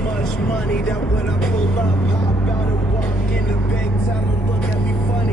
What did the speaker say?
Much money that when I pull up, hop out and walk in the bank, tell 'em look at me funny.